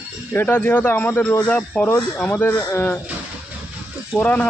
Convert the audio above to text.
এটা যেহেতু আমাদের রোজা ফরজ, আমাদের কোরআন।